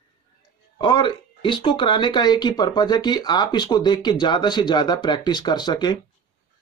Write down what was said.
और इसको कराने का एक ही पर्पज है कि आप इसको देख के ज़्यादा से ज़्यादा प्रैक्टिस कर सकें।